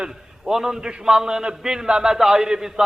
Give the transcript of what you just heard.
Onun düşmanlığını bilmeme de ayrı bir